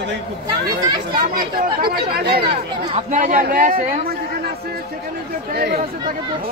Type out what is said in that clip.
আপনারা যা লয়ে আসেন। যেখানে আছে সেখানে যে ড্রাইভার আছে তাকে।